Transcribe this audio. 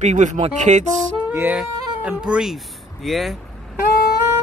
Be with my kids, yeah, and breathe, yeah.